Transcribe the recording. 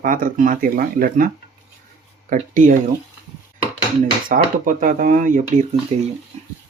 பாத்திரத்துக்கு மாற்றிடலாம், இல்லாட்டினா கட்டி ஆயிரும். இன்னும் இதை சாப்பிட்டு பார்த்தா தான் எப்படி இருக்குன்னு தெரியும்.